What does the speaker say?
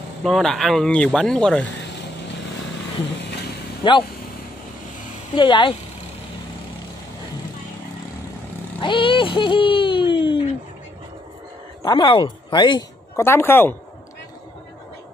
Nó đã ăn nhiều bánh quá rồi. Nhóc. Cái gì vậy? Tám không? Hãy có tám không?